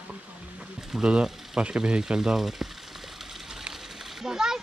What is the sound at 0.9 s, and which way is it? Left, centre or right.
Speech, centre.